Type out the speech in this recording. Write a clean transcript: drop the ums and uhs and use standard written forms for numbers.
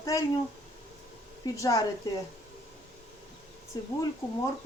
Пательню, піджарити цибульку, моркву.